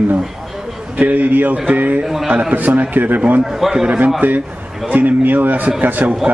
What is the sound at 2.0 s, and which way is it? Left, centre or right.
Speech, centre.